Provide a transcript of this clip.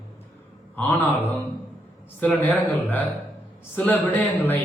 ஆனாலும் சில நேரங்களில் சில விடயங்களை